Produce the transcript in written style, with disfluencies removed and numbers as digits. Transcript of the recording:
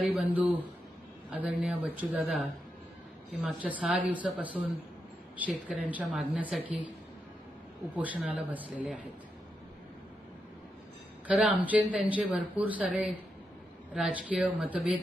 बंधू आदरणीय बच्चूदादा हे मागच्या 6 दिवसापासून शेतकऱ्यांच्या मागण्यासाठी उपोषणाला बसलेले आहेत. खरं आमचे आणि त्यांचे भरपूर सारे राजकीय मतभेद.